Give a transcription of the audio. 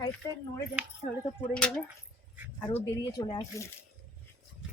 সাইডটা নড়ে যায়, তাহলে তো পড়ে যাবে আর ও বেরিয়ে চলে আসবে।